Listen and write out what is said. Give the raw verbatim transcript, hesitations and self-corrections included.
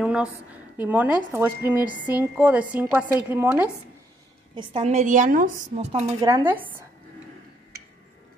Unos limones, voy a exprimir cinco, de cinco a seis limones. Están medianos, no están muy grandes.